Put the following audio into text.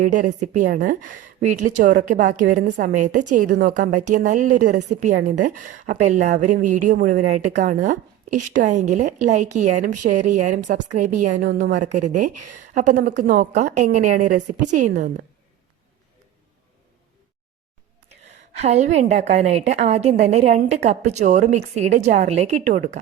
റെസിപ്പിയാണ്. വീട്ടിൽ ചോറൊക്കെ ബാക്കി വരുന്ന സമയത്ത് ചെയ്തു നോക്കാൻ പറ്റിയ നല്ലൊരു റെസിപ്പിയാണിത്. അപ്പോൾ എല്ലാവരും വീഡിയോ മുഴുവനായിട്ട് കാണുക. ഇഷ്ടമായെങ്കിൽ ലൈക്ക് ചെയ്യാനും ഷെയർ ചെയ്യാനും സബ്സ്ക്രൈബ് ചെയ്യാനും ഒന്നും മറക്കരുതേ. അപ്പോൾ നമുക്ക് നോക്കാം എങ്ങനെയാണ് ഈ റെസിപ്പി ചെയ്യുന്നതെന്ന്. ഹൽവ ഉണ്ടാക്കാനായിട്ട് ആദ്യം തന്നെ 2 കപ്പ് ചോറ് മിക്സിയുടെ ജാറിലേക്ക് ഇട്ട് കൊടുക്കാം.